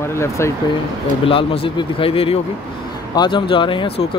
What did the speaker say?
हमारे left side पे बिलाल मस्जिद भी दिखाई दे रही होगी। आज हम जा रहे हैं सूक।